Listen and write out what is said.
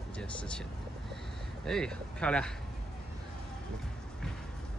一件事情。哎，漂亮。